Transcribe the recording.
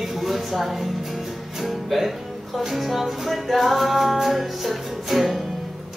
หัวใจ เป็นคนธรรมดา ฉันเจ็บ